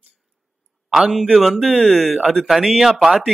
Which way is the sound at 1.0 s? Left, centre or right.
Centre.